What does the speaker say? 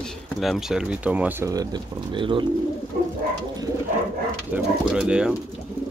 Le-am servit o masă verde porumbeilor. Se bucură de ea.